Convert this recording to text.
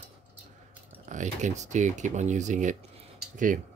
I can still keep on using it. Okay.